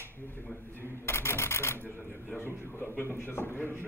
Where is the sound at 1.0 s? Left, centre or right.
Left.